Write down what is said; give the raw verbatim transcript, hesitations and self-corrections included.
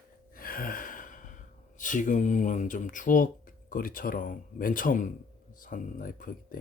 지금은 좀 추억거리처럼 맨 처음 산 나이프이기 때문에.